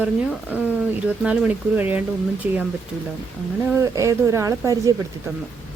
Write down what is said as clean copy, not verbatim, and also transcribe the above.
പറഞ്ഞു 24 മണിക്കൂർ കഴിയാണ്ട് ഒന്നും ചെയ്യാൻ പറ്റില്ല. അങ്ങനെ ഏതോ ഒരാളെ പരിചയപ്പെടുത്തി തന്നു.